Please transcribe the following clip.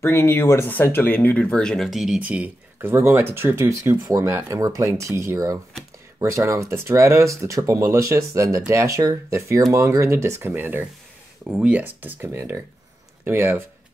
Bringing you what is essentially a neutered version of DDT, because we're going back to Troop Tube Scoop format, and we're playing T-Hero. We're starting off with the Stratos, the Triple Malicious, then the Dasher, the Fearmonger, and the Disc Commander. Ooh yes, Disc Commander. Then we have